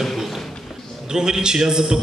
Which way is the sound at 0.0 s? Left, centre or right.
Centre.